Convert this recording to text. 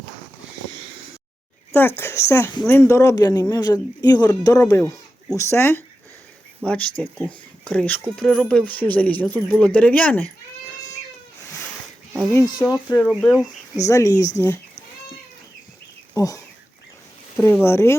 Так, все, млин дороблений. Ми вже Ігор доробив усе. Бачите, яку кришку приробив, всю залізну. Тут було дерев'яне, а він все приробив залізне. О, приварив.